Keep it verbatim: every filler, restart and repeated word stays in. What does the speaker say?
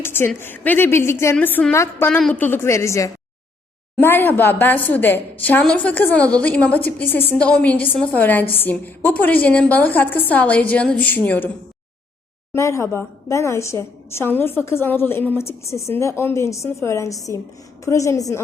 İçin ve de bildiklerimi sunmak bana mutluluk verici. Merhaba, ben Sude. Şanlıurfa Kız Anadolu İmam Hatip Lisesi'nde on birinci sınıf öğrencisiyim. Bu projenin bana katkı sağlayacağını düşünüyorum. Merhaba, ben Ayşe. Şanlıurfa Kız Anadolu İmam Hatip Lisesi'nde on birinci sınıf öğrencisiyim. Projemizin